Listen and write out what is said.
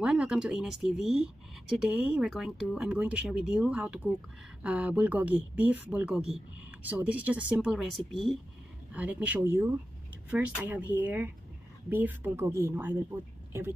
Welcome to Aina's TV. Today I'm going to share with you how to cook bulgogi, beef bulgogi. So this is just a simple recipe. Let me show you. First, I have here beef bulgogi. No, I will put everything.